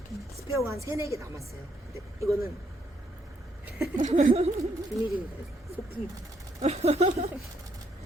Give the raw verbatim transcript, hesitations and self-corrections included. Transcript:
스페어가 한 세네 개 남았어요. 근데 이거는 비밀입니다. 소품.